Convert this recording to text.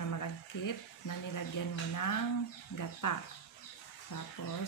Malagkit na nilagyan mo ng gata. Tapos,